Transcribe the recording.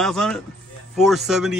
Miles on it? 470.